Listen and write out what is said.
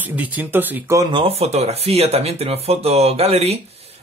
Distintos iconos, fotografía, también tenemos foto gallery.